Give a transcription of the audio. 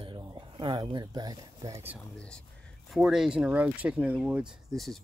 At all. All right, I'm gonna bag some of this. 4 days in a row, chicken in the woods. This is